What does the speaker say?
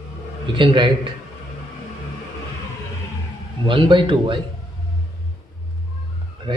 We can write 1 by 2y, right?